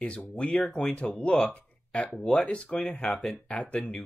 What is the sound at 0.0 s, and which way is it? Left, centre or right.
Speech, centre.